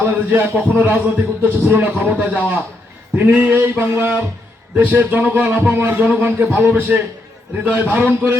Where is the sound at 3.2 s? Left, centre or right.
Right.